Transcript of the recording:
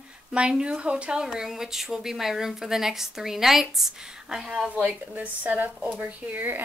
My new hotel room, which will be my room for the next 3 nights. I have like this setup over here.